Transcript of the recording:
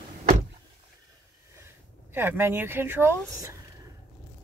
Got menu controls.